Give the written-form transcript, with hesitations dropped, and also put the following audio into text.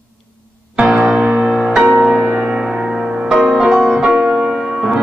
(no speech)